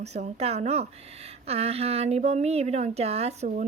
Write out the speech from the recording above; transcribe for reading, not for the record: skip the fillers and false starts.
29 เนาะ 5นี่บ่มีพี่น้องจ๋า